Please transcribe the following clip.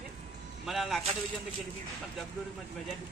మరి వాళ్ళని అక్కడ విజయంతో గెలిపించి మన దగ్గరూరికి మంచి మెజార్టీ.